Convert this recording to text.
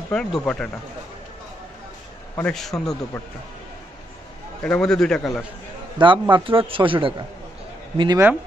আপনার দোপাট্টাটা অনেক সুন্দর দোপাট্টা, এটার মধ্যে দুইটা কালার, দাম মাত্র 600 টাকা মিনিমাম।